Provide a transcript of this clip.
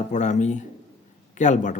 তারপর আমি ক্যাল বাটন।